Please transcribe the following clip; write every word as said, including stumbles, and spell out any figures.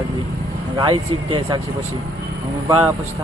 लागली. मग आईच एकटी आहे साक्षीपाशी. मग मी बाळापाशी.